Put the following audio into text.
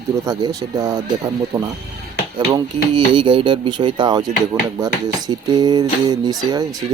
দূরে থাকে, সেটা দেখার মতো না। এবং কি এই গাড়িটার বিষয় তা হচ্ছে, দেখুন একবার যে সিটের যে নিচে সিটের।